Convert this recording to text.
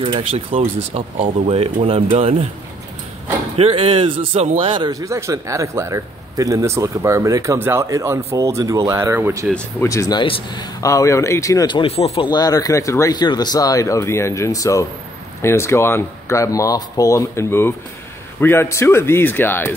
And actually close this up all the way when I'm done. Here is some ladders. Here's actually an attic ladder hidden in this little compartment. It comes out, it unfolds into a ladder, which is nice. We have an 18 and a 24-foot ladder connected right here to the side of the engine. So you just go on, grab them off, pull them, and move. We got two of these guys.